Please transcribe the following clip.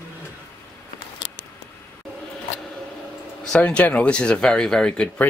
So in general, this is a very, very good print.